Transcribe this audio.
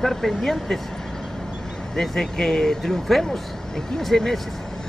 Estar pendientes desde que triunfemos en 15 meses.